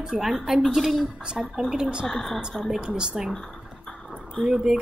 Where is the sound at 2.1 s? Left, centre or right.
Centre.